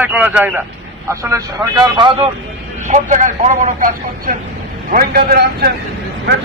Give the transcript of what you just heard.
করা যায় না। আসলে সরকার বাহাদুর সব জায়গায় বড় বড় কাজ করছেন, রোহিঙ্গাদের আনছেন।